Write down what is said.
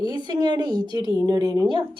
이승연의 이주리 이 노래는요.